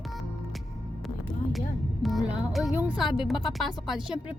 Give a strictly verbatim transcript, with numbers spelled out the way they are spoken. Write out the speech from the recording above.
May bayad. Mula. O yung sabi, makapasok ka. Siyempre,